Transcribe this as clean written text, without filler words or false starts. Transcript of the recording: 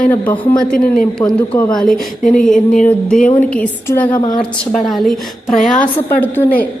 బహుమతిని నేను పొందుకోవాలి, నేను దేవునికి ఇష్టలుగా మార్చబడాలి. ప్రయాసపడుతూనే.